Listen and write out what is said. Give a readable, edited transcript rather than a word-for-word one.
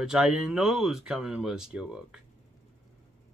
Which I didn't know it was coming with a steelbook.